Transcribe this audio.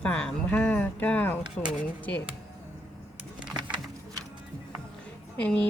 35907อันนี้